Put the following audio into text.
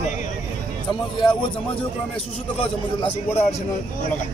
जम्मा जुयाः व जम्मा जूगु क्रमय् सु सु तक जम्मा जुल धाःसा वडा अध्यक्ष नं वल का।